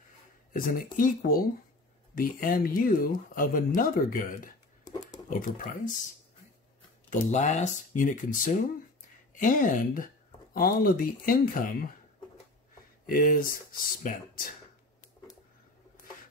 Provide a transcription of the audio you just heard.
is going to equal the MU of another good over price, the last unit consumed, and all of the income is spent.